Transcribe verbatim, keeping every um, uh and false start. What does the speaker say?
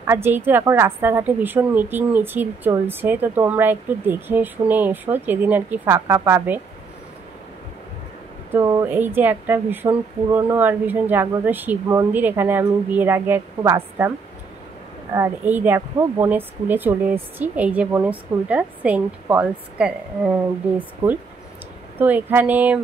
আর যেহেতু এখন রাস্তাঘাটে ভীষণ মিটিং মিছিল চলছে, তো তোমরা একটু দেখে শুনে এসো যেদিন আর কি ফাঁকা পাবে। তো এই যে একটা ভীষণ পুরনো আর ভীষণ জাগ্রত শিব মন্দির, এখানে আমি বিয়ের আগে খুব আসতাম। আর এই দেখো বোনের স্কুলে চলে এসেছি। এই যে বোনের স্কুলটা Saint Paul's day school. তো এখানে।